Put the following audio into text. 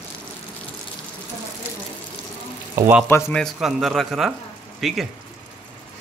वापस मैं इसको अंदर रख रहा, ठीक है।